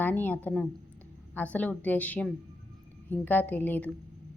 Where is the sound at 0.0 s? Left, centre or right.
Centre.